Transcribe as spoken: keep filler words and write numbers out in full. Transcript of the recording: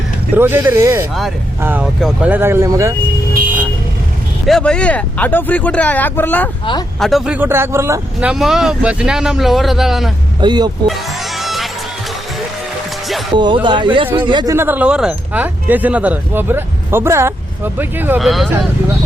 ರೋಜಾ ಇದ್ದೀರಿ? ಹಾ ರೀ. ಹಾ, ಓಕೆ ಓಕೆ, ಒಳ್ಳೇದಾಗಲಿ ನಿಮಗೆ. ಏ by, auto free ಕೊಟ್ರೆ ಯಾಕೆ ಬರಲ್ಲ? ಆಟೋ ಫ್ರೀ ಕೊಟ್ರೆ ಯಾಕೆ ಬರಲ್ಲ? ನಮ್ಮ ಬಸ್ನ್ಯಾಗ ನಮ್ ಲವರ್ ಅದಾಳಣ. ಅಯ್ಯಪ್ಪ, ಓ, ಹೌದಾ? ಎಷ್ಟ್ ಎಷ್ಟ್ ಜನ ಅದಾರ ಲವರ್? ಎಷ್ಟ್ ಜನ ಅದಾರ? ಒಬ್ರ. ಒಬ್ರ? ಒಬ್ಬಕ್ಕೆ ಒಬ್ಬಕ್ಕೆ.